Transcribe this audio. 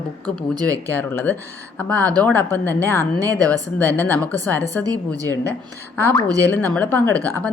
Book പൂജ വെക്കാറുള്ളത്. അപ്പോൾ അതോടൊപ്പം തന്നെ അന്നേ ദിവസം തന്നെ നമുക്ക് സരസ്വതി പൂജയുണ്ട്. ആ പൂജയിൽ നമ്മൾ പങ്കെടുക്കാം. അപ്പം.